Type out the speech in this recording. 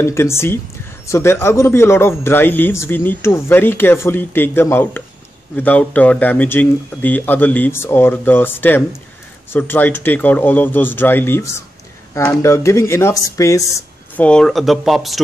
You can see, so there are going to be a lot of dry leaves. We need to very carefully take them out without damaging the other leaves or the stem. So try to take out all of those dry leaves and giving enough space for the pups to